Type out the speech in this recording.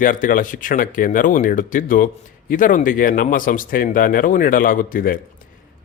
ವಿದ್ಯಾರ್ಥಿಗಳ ಶಿಕ್ಷಣಕ್ಕೆ ನೆರವು ನೀಡುತ್ತಿದ್ದು, ಇದರೊಂದಿಗೆ ನಮ್ಮ ಸಂಸ್ಥೆಯಿಂದ ನೆರವು ನೀಡಲಾಗುತ್ತಿದೆ.